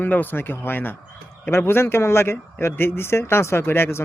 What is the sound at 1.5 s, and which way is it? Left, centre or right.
Speech, left.